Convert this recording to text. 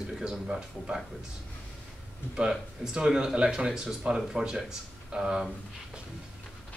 Because I'm about to fall backwards. But installing the electronics was part of the project.